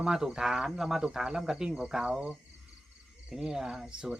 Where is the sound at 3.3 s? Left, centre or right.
Centre.